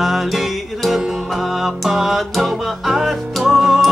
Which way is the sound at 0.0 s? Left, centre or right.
Centre.